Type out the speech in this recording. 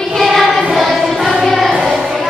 We kidnap and pillage and don't give a hoot.